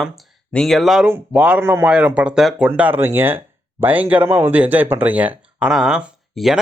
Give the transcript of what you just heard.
நீங்கள் எல்லாரும் வாரணம் ஆயிரம் படத்தை கொண்டாடுறீங்க, பயங்கரமாக வந்து என்ஜாய் பண்ணுறீங்க. ஆனால் எனக்கு